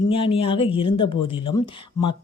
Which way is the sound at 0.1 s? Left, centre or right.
Centre.